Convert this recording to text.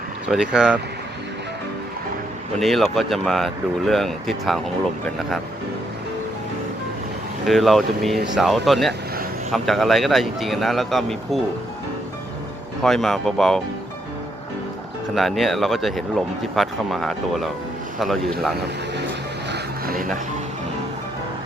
สวัสดีครับ วันนี้เราก็จะมาดูเรื่องทิศทางของลมกันนะครับ คือเราจะมีเสาต้นเนี้ยทำจากอะไรก็ได้จริงๆนะ แล้วก็มีผู้ ห้อยมาเบาๆขณะนี้เราก็จะเห็นลมที่พัดเข้ามาหาตัวเรา ถ้าเรายืนหลังครับ อันนี้นะ